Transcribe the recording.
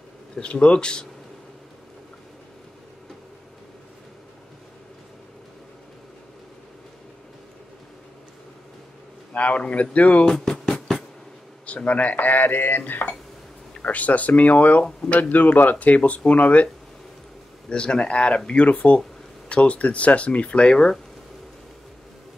This looks. Now what I'm going to do is I'm going to add in our sesame oil. I'm going to do about a tablespoon of it. This is going to add a beautiful toasted sesame flavor.